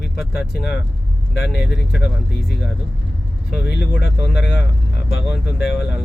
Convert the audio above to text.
విపత్తు వచ్చినా దాన్ని ఎదిరించడం అంత ఈజీ కాదు. సో వీళ్ళు కూడా తొందరగా భగవంతుని దయ వల్ల.